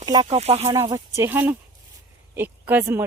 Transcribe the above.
એટલા કપાહના વચ્ચે હે ને એક જ.